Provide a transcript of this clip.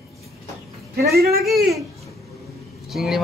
ফেলে দিল নাকি? চিংড়ি।